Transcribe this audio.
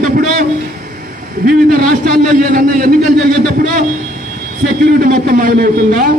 వివిధ రాష్ట్రాల్లో ఏదన్నా ఎన్నికలు జరిగేటప్పుడు సెక్యూరిటీ మొత్తం మాయమవుతుందా?